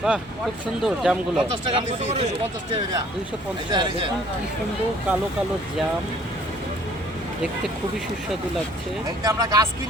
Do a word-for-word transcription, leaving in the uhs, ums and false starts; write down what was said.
বাহ, খুব সুন্দর জামগুলো। পঞ্চাশ টাকা দিছি, দুশো পঞ্চাশ টাকা। দুইশো পঞ্চাশ টাকা। দেখুন কি সুন্দর কালো কালো জাম, দেখতে খুবই সুস্বাদু লাগছে। আমরা গাছ কিনি।